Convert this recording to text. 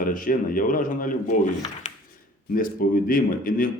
Наречена, я вражена любов'ю, несповідима і.